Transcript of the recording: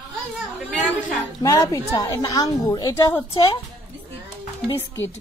মেরা পিঠা, এটা আঙ্গুর, এটা হচ্ছে বিস্কিট।